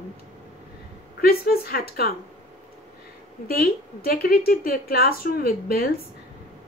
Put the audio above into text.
Christmas had come. They decorated their classroom with bells.